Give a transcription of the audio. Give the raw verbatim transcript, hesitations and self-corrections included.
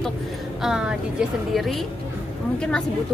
Untuk uh, D J sendiri mungkin masih butuh.